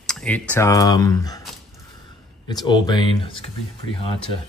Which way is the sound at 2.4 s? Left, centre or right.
Centre.